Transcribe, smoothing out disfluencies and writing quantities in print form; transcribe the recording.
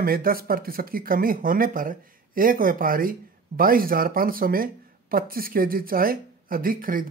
में 10% की कमी होने पर एक व्यापारी 22,500 में 25 केजी चाय अधिक खरीद।